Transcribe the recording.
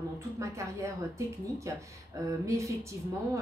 Toute ma carrière technique, mais effectivement,